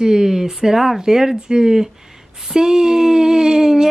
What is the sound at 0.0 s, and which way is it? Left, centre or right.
Speech, centre.